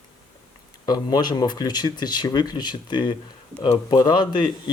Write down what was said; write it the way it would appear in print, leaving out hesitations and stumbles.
Можемо включити чи виключити поради.